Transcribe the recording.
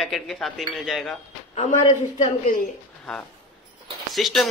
Packet के साथ ही मिल जाएगा। हमारे सिस्टम के लिए। हाँ, सिस्टम।